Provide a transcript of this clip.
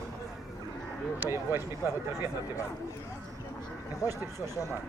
Рухаємо восьмий клас, от вигнати вас. Не хочете все, сома?